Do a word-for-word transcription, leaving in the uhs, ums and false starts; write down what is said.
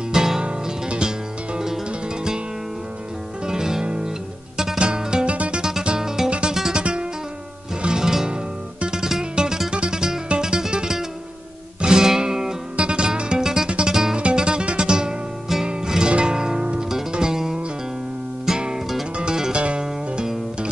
(no speech)